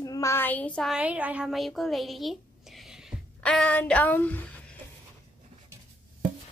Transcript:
My side, I have my ukulele, and.